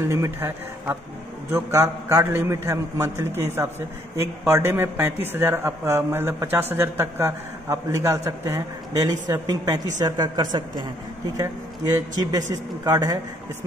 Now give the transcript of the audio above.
Limit है, आप जो कार्ड लिमिट है मंथली के हिसाब से एक पर डे में 35,000 आप मतलब 50,000 तक का आप निकाल सकते हैं। डेली शॉपिंग 35,000 का कर सकते हैं, ठीक है। ये cheap basis card है। इसमें।